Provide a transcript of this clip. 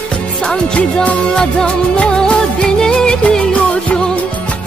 Sanki damla damla ben eriyorum.